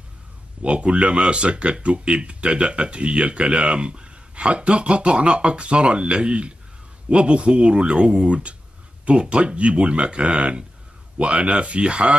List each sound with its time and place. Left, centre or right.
0.6 s speech: right